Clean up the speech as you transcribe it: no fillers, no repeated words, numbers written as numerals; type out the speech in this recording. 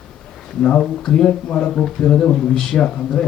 ನಾವು ಕ್ರಿಯೇಟ್ ಮಾಡೋಕ್ಕೆ ಹೋಗ್ತಿರೋದೇ ಒಂದು ವಿಷಯ ಅಂದರೆ.